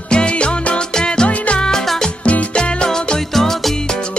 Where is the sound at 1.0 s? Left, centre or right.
Left.